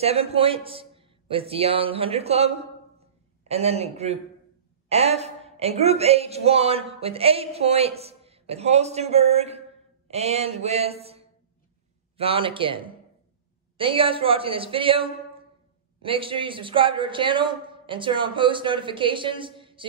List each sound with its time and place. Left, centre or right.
0.0 s a man's voice: right